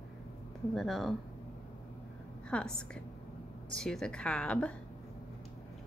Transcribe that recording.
The little husk to the cob.